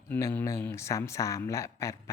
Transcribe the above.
11 33 และ